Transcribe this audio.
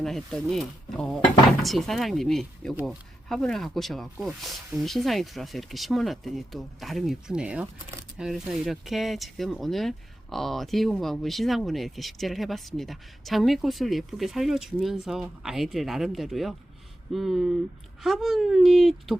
했더니 같이 사장님이 요거 화분을 갖고 오셔갖고 오늘 신상이 들어와서 이렇게 심어놨더니 또 나름 이쁘네요. 자, 그래서 이렇게 지금 오늘 디공방분 신상분에 이렇게 식재를 해봤습니다. 장미꽃을 예쁘게 살려주면서 아이들 나름대로요. 화분이